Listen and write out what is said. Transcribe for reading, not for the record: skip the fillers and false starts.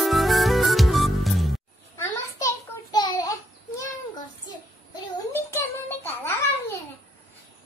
നമസ്തേ കൂട്ടുകാരെ, ഞാൻ കുറച്ച് ഒരു ഉണ്ണിക്കണ്ണന്റെ കഥ പറഞ്ഞുതരാം.